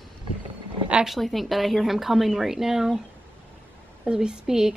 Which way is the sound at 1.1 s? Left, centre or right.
Centre.